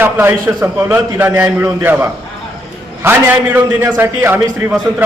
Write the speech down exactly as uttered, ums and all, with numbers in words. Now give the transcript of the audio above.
आपलं आयुष्य संपवलं, तिला न्याय मिळवून द्यावा. हा न्याय मिळवून देण्यासाठी आम्ही श्री वसंतराव.